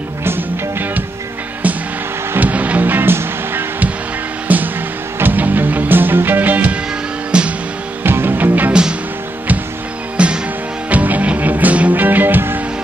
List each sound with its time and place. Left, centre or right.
0.2 s music: right
2.3 s music: right
4.5 s music: right
7.3 s music: centre
8.0 s music: right
10.1 s music: centre; by 12.6 s right